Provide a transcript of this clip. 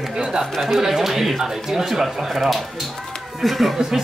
その時に思いっきり落ちがあったから、でちょっと。